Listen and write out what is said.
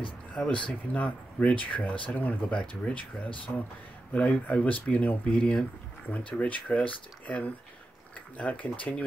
I was thinking, not Ridgecrest. I don't want to go back to Ridgecrest. So, but I was being obedient, went to Ridgecrest, and continuing.